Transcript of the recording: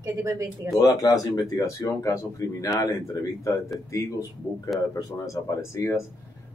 ¿Qué tipo de investigación? Toda clase de investigación, casos criminales, entrevistas de testigos, búsqueda de personas desaparecidas.